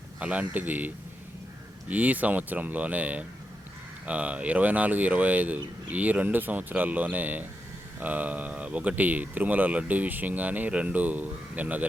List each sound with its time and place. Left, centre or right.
0.2 s speech: centre